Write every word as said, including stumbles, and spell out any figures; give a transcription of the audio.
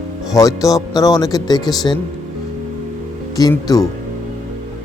হয়তো আপনারা অনেকে দেখেছেন, কিন্তু।